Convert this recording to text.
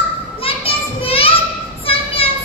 Let us make some.